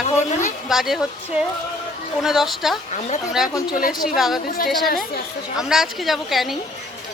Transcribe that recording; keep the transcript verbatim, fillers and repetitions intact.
এখন বাজে হচ্ছে পৌনে দশটা। আমরা এখন চলে এসেছি বাগাদি স্টেশনে। আমরা আজকে যাব ক্যানিং।